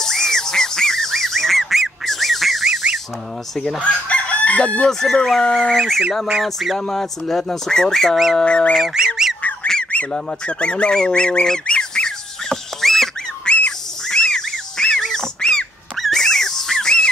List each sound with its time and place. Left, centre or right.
0.0 s goose: centre
2.6 s a sound: centre
3.5 s fowl: centre
3.8 s chicken: left
5.0 s fowl: centre
6.4 s a sound: centre
7.0 s fowl: centre
8.5 s goose: left
8.9 s goose: centre
9.4 s goose: left
10.1 s bird: centre
12.8 s a sound: centre
13.5 s a sound: left